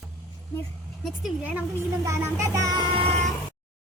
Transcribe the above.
Next video നമുക്ക് വീണ്ടും കാണാം. ടാറ്റാ.